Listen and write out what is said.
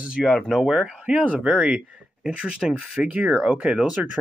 You out of nowhere. He has a very interesting figure. Okay, those are